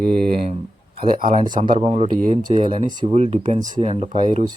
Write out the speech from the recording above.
అదే అలాంటి సందర్భంలో ఏం చేయాలని civil defence and fire.